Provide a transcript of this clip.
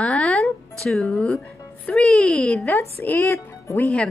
1, 2, 3. That's it. We have